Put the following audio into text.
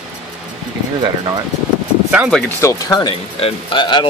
You can hear that or not. It sounds like it's still turning, and I don't.